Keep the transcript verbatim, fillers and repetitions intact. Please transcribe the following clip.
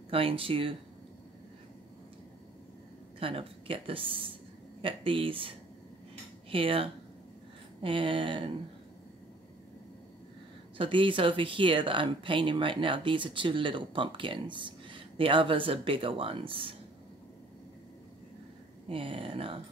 Going to kind of get this, get these here, and so these over here that I'm painting right now, these are two little pumpkins. The others are bigger ones. And uh,